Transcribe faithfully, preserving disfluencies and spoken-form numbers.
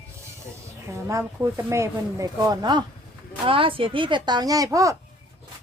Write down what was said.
อ่ามาคุยกับแม่เพิ่นได้ก่อนเนาะอ่าเสียที่แต่เตาใหญ่โพด